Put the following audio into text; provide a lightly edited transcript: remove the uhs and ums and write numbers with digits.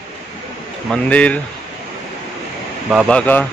मंदिर बाबा का।